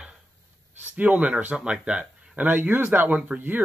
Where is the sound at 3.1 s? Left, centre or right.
Right.